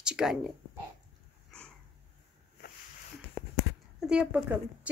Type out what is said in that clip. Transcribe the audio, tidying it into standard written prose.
Küçük anne. Hadi yap bakalım.